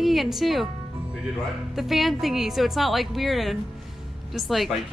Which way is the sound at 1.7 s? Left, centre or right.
Centre.